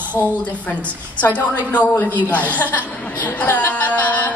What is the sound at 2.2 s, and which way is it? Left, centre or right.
A woman's voice, left.